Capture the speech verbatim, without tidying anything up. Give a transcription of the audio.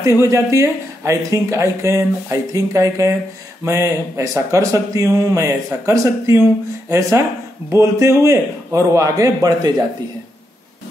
हुए जाती है। I think I can, I think I can, मैं ऐसा कर सकती हूँ, मैं ऐसा कर सकती हूँ, ऐसा बोलते हुए और वो आगे बढ़ते जाती है।